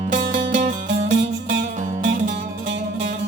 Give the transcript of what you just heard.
(no speech)